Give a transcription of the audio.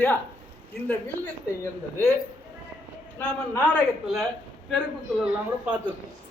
இல்லையா? இந்த வில்வித்தை என்பது நாம நாடகத்துல தெருக்கூத்துல எல்லாம் கூட பார்த்துருக்கோம்.